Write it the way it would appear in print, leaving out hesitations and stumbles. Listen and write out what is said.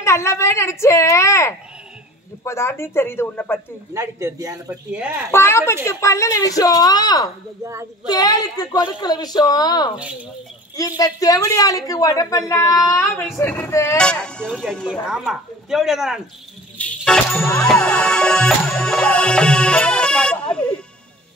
நல்லாவே நினைச்சேன், இப்பதாண்டி தெரியுது உன்னை பத்தி. என்னடி தெரியுது என்னை பத்தி? பாம்புக்கு பல்லுல விஷம், தேளுக்கு கொடுக்கல விஷம், இந்த தேவடியாளுக்கு உடம்பெல்லாம் விஷம்ன்றது. தேவடியாடி? ஆமா, தேவடியா தான் நான்.